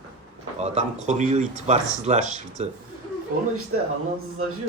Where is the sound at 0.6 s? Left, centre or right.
Right.